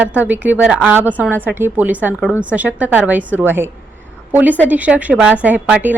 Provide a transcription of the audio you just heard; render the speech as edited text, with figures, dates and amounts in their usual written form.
पदार्थ विक्रीवर आळा बसवण्यासाठी पोलिसांकडून सशक्त कारवाई सुरू आहे. पोलीस अधीक्षक श्री बाळासाहेब पाटील.